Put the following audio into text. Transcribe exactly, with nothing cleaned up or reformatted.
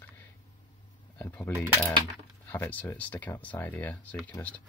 And probably um, have it so it's sticking out the side here, so you can just